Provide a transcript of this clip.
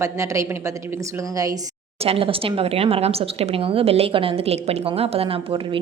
பார்த்தீங்கன்னா ட்ரை பண்ணி பார்த்துட்டு எப்படின்னு சொல்லுங்கள் கைஸ். சேனலை ஃபஸ்ட் டைம் பார்க்குறீங்கன்னா மறக்காம சப்ஸ்கிரைப் பண்ணிக்கோங்க. பெல் ஐக்கானை வந்து கிளிக் பண்ணிக்கோங்க. அப்போ தான் நான் போடுற வீடியோ.